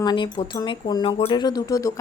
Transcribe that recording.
মানে প্রথমে কোন্নগরেরও দুটো দোকান।